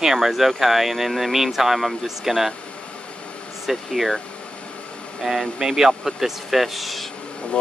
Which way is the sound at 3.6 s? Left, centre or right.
Centre.